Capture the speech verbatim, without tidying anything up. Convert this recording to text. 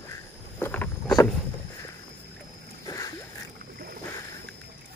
Masih.